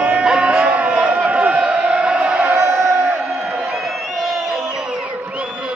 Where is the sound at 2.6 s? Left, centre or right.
Right.